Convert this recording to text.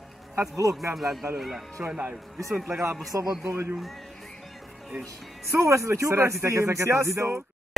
Hát vlog nem lett belőle, sajnáljuk. Viszont legalább a szabadban vagyunk. És Szóval ez a Hubers Team, szeretitek ezeket a sziasztok! videókat.